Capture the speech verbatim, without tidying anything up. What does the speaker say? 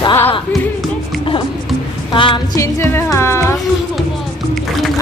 สามชิ้นใช่ไหมคะ